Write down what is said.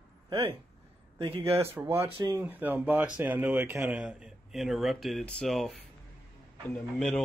Hey, thank you guys for watching the unboxing. I know it kind of interrupted itself in the middle.